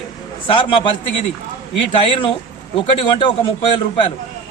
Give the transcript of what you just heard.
Sir మా పరిస్థితి ఇది. ఈ టైర్ను ఒకటి కొంటే ఒక 30,000 రూపాయలు.